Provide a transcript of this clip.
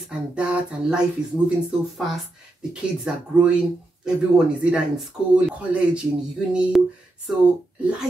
And that, and life is moving so fast. The kids are growing. Everyone is either in school, college, in uni. So life.